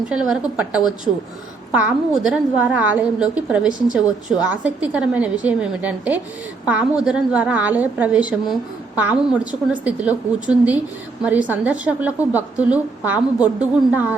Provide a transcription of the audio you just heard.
నిమిషాల వరకు పట్టవచ్చు. పాము ఉదరం ద్వారా ఆలయంలోకి ప్రవేశించవచ్చు. ఆసక్తికరమైన విషయం ఏమిటంటే పాము ఉదరం ద్వారా ఆలయ ప్రవేశము, పాము ముడుచుకున్న స్థితిలో కూర్చుంది మరియు సందర్శకులకు భక్తులు పాము బొడ్డు గుండా.